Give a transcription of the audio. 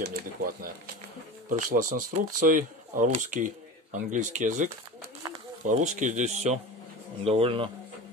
Неадекватная. Пришла с инструкцией, русский, английский язык. По-русски здесь все довольно.